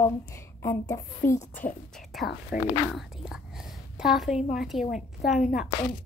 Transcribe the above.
And defeated Tāwhirimātea. Tāwhirimātea went thrown up in